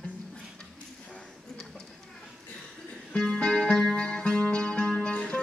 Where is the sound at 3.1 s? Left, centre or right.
Centre.